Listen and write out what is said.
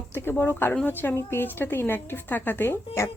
থেকে বড় কারণ হচ্ছে আমি পেজটাতে ইনঅ্যাক্টিভ থাকাতে।